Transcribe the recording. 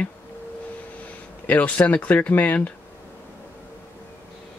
It'll send the clear command.